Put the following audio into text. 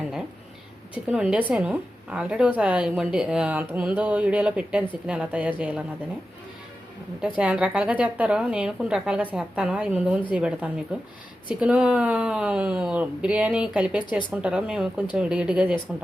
అండి. Chicken వండేసాను already. ఒకసారి వండి అంతకుముందు వీడియోలో పెట్టాను చికెన్ ఎలా తయారు చేయాలన్నదని. అంటే చాలా రకాలుగా చేస్తారు, నేను కొన్ని రకాలుగా చేస్తాను. అవి ముందు ముందు చూపెడతాను మీకు. చికెను బిర్యానీ కలిపేసి చేసుకుంటారు, మేము కొంచెం విడివిడిగా చేసుకుంటాం.